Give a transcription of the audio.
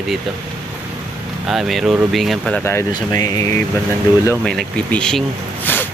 Dito. Ah, may rurubingan pala tayo dun sa may bandang dulo. May nagpi-fishing.